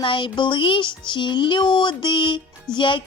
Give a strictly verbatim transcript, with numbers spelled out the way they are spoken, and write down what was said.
Найближчі люди, які